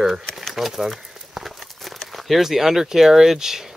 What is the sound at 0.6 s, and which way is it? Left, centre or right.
Crumpling, centre.